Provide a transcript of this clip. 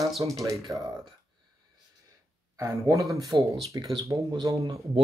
On Bladeguard. And one of them falls because one was on